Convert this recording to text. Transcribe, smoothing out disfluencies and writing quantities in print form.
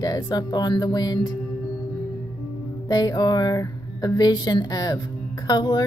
Does up on the wind. They are a vision of color.